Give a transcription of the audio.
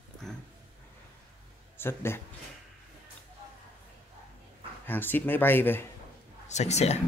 Rất đẹp. Hàng ship máy bay về, sạch sẽ.